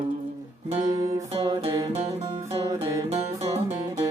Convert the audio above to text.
Mi fa re mi mi fa re mi fa mi re.